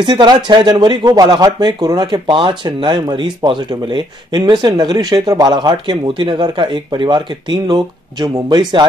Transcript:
इसी तरह 6 जनवरी को बालाघाट में कोरोना के 5 नए मरीज पॉजिटिव मिले। इनमें से नगरीय क्षेत्र बालाघाट के मोतीनगर का एक परिवार के 3 लोग जो मुंबई से आए।